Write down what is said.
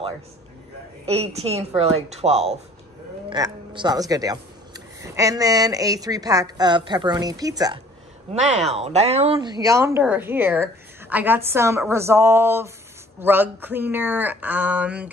18 for like 12. Yeah, so that was a good deal. And then a 3-pack of pepperoni pizza. Now, down yonder here, I got some Resolve rug cleaner.